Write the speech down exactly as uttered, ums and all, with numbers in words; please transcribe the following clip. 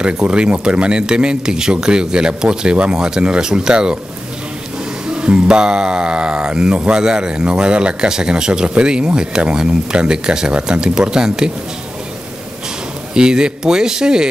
Recurrimos permanentemente y yo creo que a la postre vamos a tener resultados. Va, nos va a dar, nos va a dar la casa que nosotros pedimos, estamos en un plan de casa bastante importante. Y después eh,